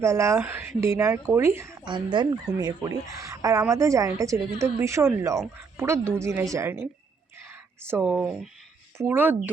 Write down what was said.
বেলা dinner করি and then ঘুমিয়ে পড়ি। আর আমাদের জার্নিটা ছিল কিন্তু ভীষণ লং, পুরো দুদিনের জার্নি। সো পুরো।